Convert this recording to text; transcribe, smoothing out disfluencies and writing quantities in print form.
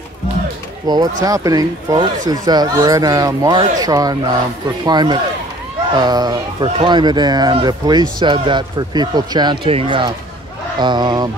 Well, what's happening, folks, is that we're in a march on for climate, and the police said that for people chanting.